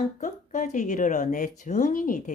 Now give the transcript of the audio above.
끝까지 이르러 내 증인이.